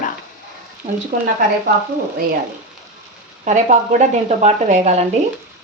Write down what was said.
ఉంచుకున్న కరివేపాకు వేయాలి. కరివేపాకు కూడా దీంతో పాటు వేగాలండి.